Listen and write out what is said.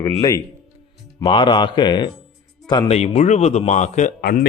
மாறாக தன்னை முழுவதுமாக அன்னை.